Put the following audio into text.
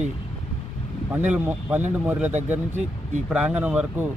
12 మోరీల దగ్గర నుంచి ఈ ప్రాంగణం వరకు.